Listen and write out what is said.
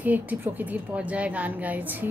একটি প্রকৃতির পর্যায়ে গান গাইছি।